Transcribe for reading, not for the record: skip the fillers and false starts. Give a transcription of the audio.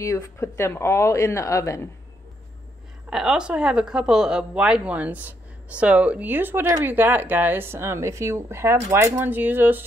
You've put them all in the oven. I also have a couple of wide ones, so use whatever you got, guys. If you have wide ones, use those.